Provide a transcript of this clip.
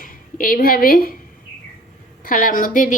এইভাবে থালার মধ্যে।